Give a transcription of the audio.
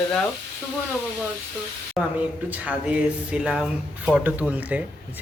দাও। শুভ নববর্ষ। আমি একটু ছাদে এসেছিলাম ফটো তুলতে।